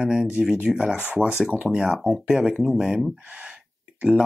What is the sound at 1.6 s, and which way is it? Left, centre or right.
Speech, centre.